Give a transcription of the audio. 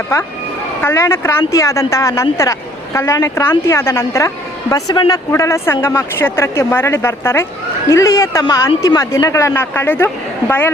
ಕಲ್ಯಾಣ ಕ್ರಾಂತಿಯಾದ ನಂತರ ಬಸವಣ್ಣ ಕೂಡಲ ಸಂಗಮ ಕ್ಷೇತ್ರಕ್ಕೆ ಮರಳಿ ಬರ್ತಾರೆ. ಇಲ್ಲಿಯೇ ತಮ್ಮ ಅಂತಿಮ ದಿನಗಳನ್ನು ಕಳೆದು.